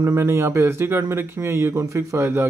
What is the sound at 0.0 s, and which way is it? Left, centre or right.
Speech, right.